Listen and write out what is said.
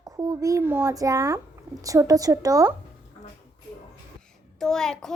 খুবই মজা, ছোট ছোট। তো এখন।